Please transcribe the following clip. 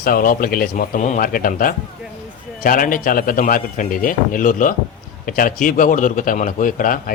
లోపలికి వెళ్ళేసి మొత్తము మార్కెట్ అంతా చాలా అంటే చాలా పెద్ద మార్కెట్ ఫ్రెండ్ ఇది నెల్లూరులో. చాలా చీప్గా కూడా దొరుకుతాయి మనకు ఇక్కడ.